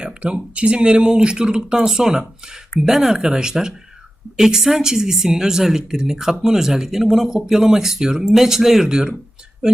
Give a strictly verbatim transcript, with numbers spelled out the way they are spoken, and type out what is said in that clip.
Yaptım. Çizimlerimi oluşturduktan sonra ben arkadaşlar, eksen çizgisinin özelliklerini, katman özelliklerini buna kopyalamak istiyorum. Match layer diyorum.